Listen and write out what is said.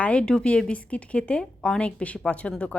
চায়ে ডুবিয়ে বিস্কিট খেতে অনেক বেশি পছন্দ করে।